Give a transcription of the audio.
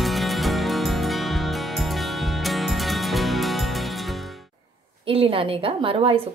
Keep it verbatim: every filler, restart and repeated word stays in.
ಇಲ್ಲಿ ನಾನೀಗ ಮರುವಾಯಿ.